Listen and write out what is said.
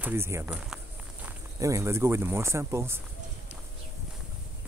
Is here, bro. Anyway, let's go with the more samples.